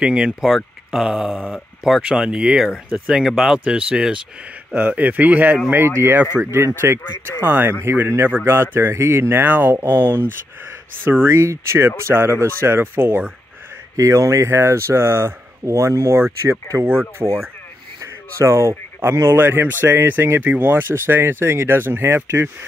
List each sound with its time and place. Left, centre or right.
0.0 s speech: centre
0.4 s speech: centre; by 7.0 s right
7.0 s speech: left
7.4 s speech: right
13.9 s speech: right
16.8 s speech: right
18.4 s speech: right